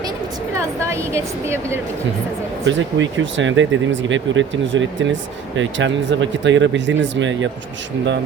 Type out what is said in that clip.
Benim için biraz daha iyi geçti diyebilirim ikinci sezon için. Özellikle bu 2-3 senede dediğimiz gibi hep ürettiniz, ürettiniz. Kendinize vakit ayırabildiniz mi? Yapmış dışından.